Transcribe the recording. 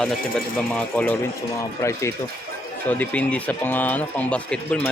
Ano sa iba't ibang mga color wins, so mga price dito. So depende sa pang basketball.